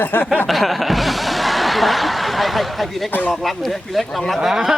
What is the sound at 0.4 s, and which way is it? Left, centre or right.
Snicker, centre.